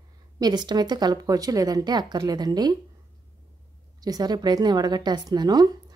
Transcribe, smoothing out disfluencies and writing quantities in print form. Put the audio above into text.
మీరు ఇష్టమైతే కలుపుకోవచ్చు, లేదంటే అక్కర్లేదండి. చూసారా, ఇప్పుడైతే నేను వడగట్టేస్తున్నాను.